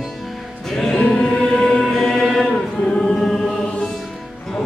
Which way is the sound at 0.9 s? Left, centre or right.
Left.